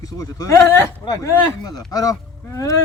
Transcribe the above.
কিছু পয়সা থই। আর।